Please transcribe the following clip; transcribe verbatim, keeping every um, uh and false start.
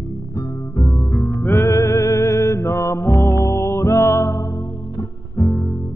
Enamora.